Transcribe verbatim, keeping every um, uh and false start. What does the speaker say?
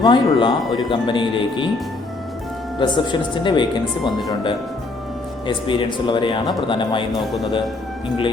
ദുബായിലുള്ള ഒരു കമ്പനിയിലേക്ക് റിസപ്ഷനിസ്റ്റിൻ്റെ വേക്കൻസി വന്നിട്ടുണ്ട്. എക്സ്പീരിയൻസ് ഉള്ളവരെയാണ് പ്രധാനമായും നോക്കുന്നത്. ഇംഗ്ലീഷ്.